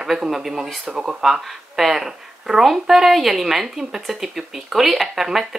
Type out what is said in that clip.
Come abbiamo visto poco fa, per rompere gli alimenti in pezzetti più piccoli e permettere